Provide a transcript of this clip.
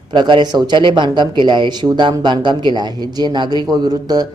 प्रकारे शौचालय बांधकाम केले आहे, शिवधाम बांधकाम केले आहे, जे नागरिक व विरुद्ध.